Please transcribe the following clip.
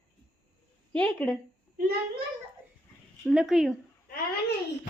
ये इकडं. नको येऊ.